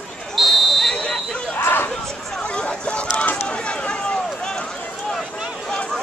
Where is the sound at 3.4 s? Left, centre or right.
Centre.